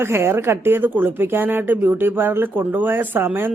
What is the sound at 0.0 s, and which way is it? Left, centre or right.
Speech, centre.